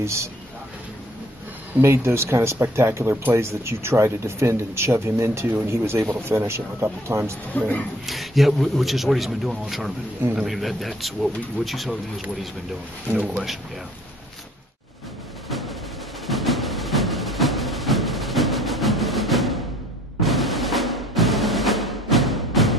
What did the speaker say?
Made those kind of spectacular plays that you try to defend and shove him into, and he was able to finish them a couple times at the rim. Yeah, which is what he's been doing all tournament. I mean, that's what you saw today is what he's been doing, no question, yeah.